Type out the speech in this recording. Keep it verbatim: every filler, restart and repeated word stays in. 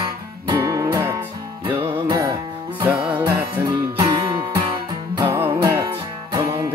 Moonlight, you're my starlight. I need you all night. Come on.